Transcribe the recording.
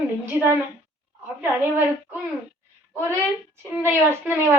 நெஞ்சு தானே அப்படி அனைவருக்கும் ஒரு சிந்தனை.